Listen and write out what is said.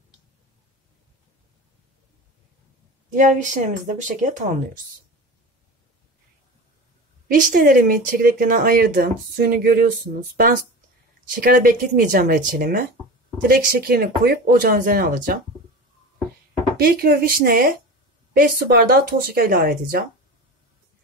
Diğer vişnemizi de bu şekilde tamamlıyoruz. Vişnelerimi çekirdeklerine ayırdım. Suyunu görüyorsunuz. Ben şekerde bekletmeyeceğim reçelimi. Direkt şekerini koyup ocağın üzerine alacağım. 1 kilo vişneye 5 su bardağı toz şeker ilave edeceğim.